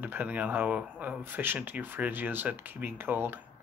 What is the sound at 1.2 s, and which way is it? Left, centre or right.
Speech, right.